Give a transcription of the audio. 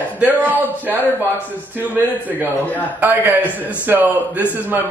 They're all chatterboxes 2 minutes ago. Yeah. All right, guys, so this is my